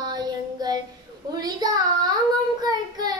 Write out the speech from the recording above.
எங்கள் உளிதாங்கும் கற்கள்.